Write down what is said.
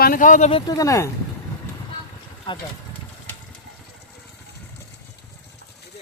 পানি খাওয়া যাবে একটু এখানে? আচ্ছা।